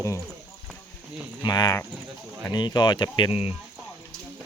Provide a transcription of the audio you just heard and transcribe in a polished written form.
หมาก อันนี้ก็จะเป็น